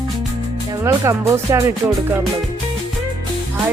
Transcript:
ഞങ്ങൾ കമ്പോസ്റ്റാണ് ഇട്ട് കൊടുക്കാറുള്ളത്.